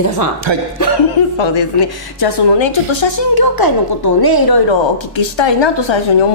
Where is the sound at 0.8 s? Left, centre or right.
Left.